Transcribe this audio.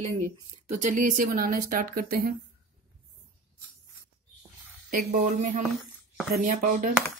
लेंगे। तो चलिए इसे बनाना स्टार्ट करते हैं। एक बाउल में हम धनिया पाउडर,